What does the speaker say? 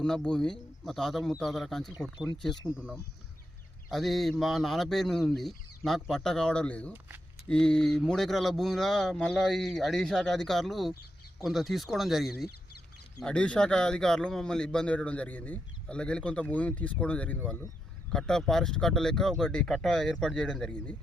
ఉన్న భూమి మా తాత ముత్తాతల కాంచి కొట్టుకొని చేసుకుంటున్నాం. అది మా నాన్న పేరు మీద ఉంది, నాకు పట్టా కావడం లేదు. ఈ 3 ఎకరాల భూమిలో మళ్ళీ ఈ అడవి శాఖ అధికారులు కొంత తీసుకోవడం జరిగింది. అడవి శాఖ అధికారులు మమ్మల్ని ఇబ్బంది పెట్టడం జరిగింది. అలాగే కొంత భూమిని తీసుకోవడం జరిగింది. వాళ్ళు కట్ట ఫారెస్ట్ కట్ట లెక్క ఒకటి కట్ట ఏర్పాటు చేయడం జరిగింది.